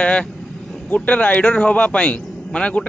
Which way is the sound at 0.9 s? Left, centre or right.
Left.